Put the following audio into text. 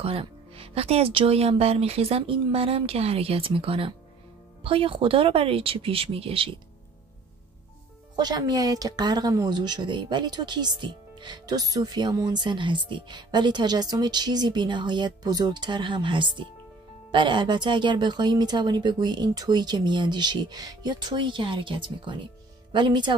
کنم. وقتی از جایم برمیخیزم این منم که حرکت می‌کنم. پای خدا را برای چه پیش می‌کشید؟ خوشم می‌آید که غرق موضوع شده ای، ولی تو کیستی؟ تو سوفیا مونسن هستی، ولی تجسم چیزی بی نهایت بزرگتر هم هستی. بله، البته اگر بخواهی می‌توانی بگویی این تویی که میاندیشی یا تویی که حرکت می‌کنی، ولی.